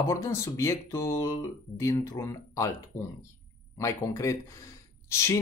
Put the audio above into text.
Abordând subiectul dintr-un alt unghi. Mai concret, cine